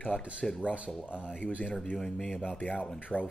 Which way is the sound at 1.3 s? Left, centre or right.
Left.